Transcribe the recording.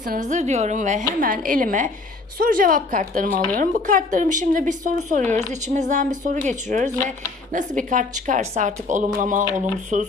Diyorum ve hemen elime soru cevap kartlarımı alıyorum. Bu kartlarımı şimdi bir soru soruyoruz. İçimizden bir soru geçiriyoruz ve nasıl bir kart çıkarsa artık olumlama, olumsuz.